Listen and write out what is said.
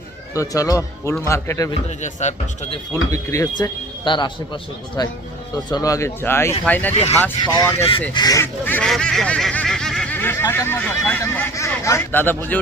তো চলো ফুল মার্কেটের ভিতরে যে চারপাশটা দিয়ে ফুল বিক্রি হচ্ছে তার আশেপাশে কোথায়, তো চলো আগে যাই। ফাইনালি হাঁস পাওয়া গেছে। দাদা বুঝে।